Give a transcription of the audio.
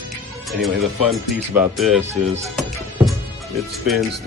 Anyway, the fun piece about this is it spins.